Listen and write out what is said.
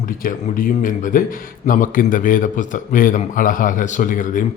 முடிக்க முடியும் என்பதை நமக்கு இந்த வேதம் அழகாக சொல்லுகிறதையும்.